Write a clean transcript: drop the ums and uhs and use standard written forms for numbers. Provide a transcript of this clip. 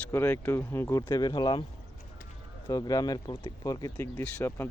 করে একটু ঘুরতে বের হলাম। তো গ্রামের প্রাকৃতিক দৃশ্য আপনাদের।